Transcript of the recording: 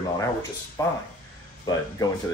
Mile an hour just fine. But going to the